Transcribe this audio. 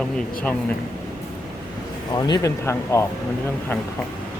ตรงอีกช่องหนึ่ง อ๋อ นี่เป็นทางออก มันนี่ต้องทางเข้า